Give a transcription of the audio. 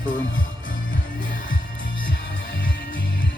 Хвилин.